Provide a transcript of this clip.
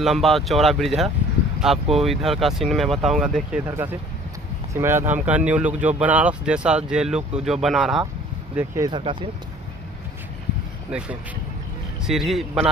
लंबा चौड़ा ब्रिज है। आपको इधर का सीन मैं बताऊंगा। देखिए इधर का सीन, सिमरिया धाम का न्यू लुक जो बनारस जैसा जे लुक जो बना रहा। देखिए इधर का सीन, देखिए सीढ़ी बना।